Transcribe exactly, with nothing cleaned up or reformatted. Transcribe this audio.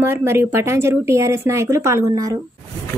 మరియు పటాన్చెరు టీఆర్ఎస్ నాయకులు పాల్గొన్నారు.